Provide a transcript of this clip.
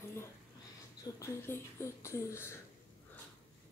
So today it is.